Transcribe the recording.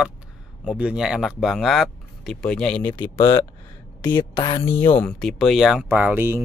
Mobilnya enak banget. Tipenya ini tipe titanium, tipe yang paling